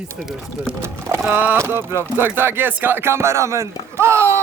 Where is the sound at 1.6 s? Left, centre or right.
Right.